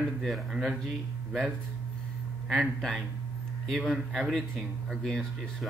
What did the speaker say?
Their energy, wealth and time, even everything against Islam.